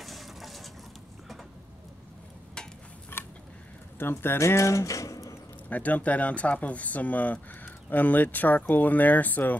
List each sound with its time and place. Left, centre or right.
0.0 s vehicle: centre
3.1 s a sound: left
4.0 s speech: left
4.4 s speech: left
5.7 s speech: left